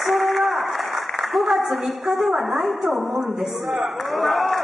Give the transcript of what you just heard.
それは5月3日ではないと思うんです。